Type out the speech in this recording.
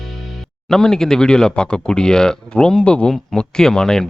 நம்ம இன்னைக்கு இந்த வீடியோவில் பார்க்கக்கூடிய ரொம்பவும் முக்கியமான